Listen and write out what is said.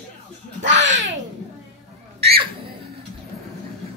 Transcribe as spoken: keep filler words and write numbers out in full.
Bang!